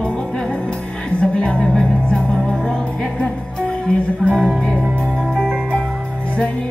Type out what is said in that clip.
Заглядывает за поворот века, я закрою дверь. За ней.